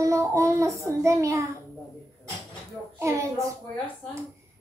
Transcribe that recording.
Olmasın değil mi ya? Yok, şey, Evet. kural koyarsan.